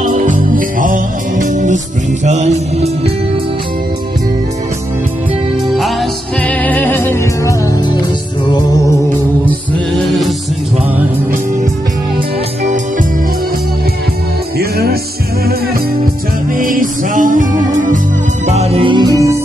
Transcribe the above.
On the springtime, as fair as the roses entwined, you're sure to be somebody's.